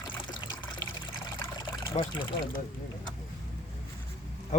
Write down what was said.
બસ.